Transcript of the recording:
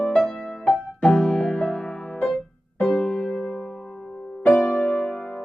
(no speech)